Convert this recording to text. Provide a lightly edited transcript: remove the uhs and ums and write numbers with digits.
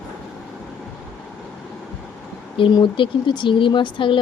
এর মধ্যে কিন্তু চিংড়ি মাছ থাকলে।